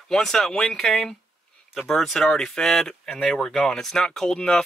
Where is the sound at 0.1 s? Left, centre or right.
Centre.